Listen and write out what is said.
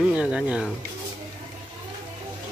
Nha cả nhà.